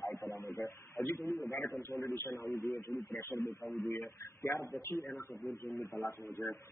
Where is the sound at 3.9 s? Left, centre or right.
Left.